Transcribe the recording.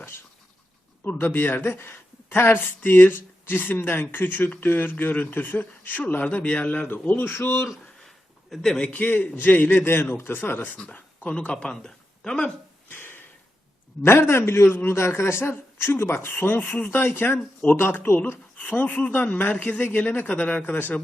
Burada bir yerde terstir, cisimden küçüktür görüntüsü. Şuralarda bir yerlerde oluşur. Demek ki C ile D noktası arasında. Konu kapandı. Tamam. Nereden biliyoruz bunu da arkadaşlar? Çünkü bak sonsuzdayken odakta olur. Sonsuzdan merkeze gelene kadar arkadaşlar.